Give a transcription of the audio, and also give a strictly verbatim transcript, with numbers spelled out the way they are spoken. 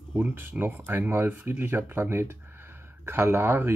Und noch einmal friedlicher Planet Kalari.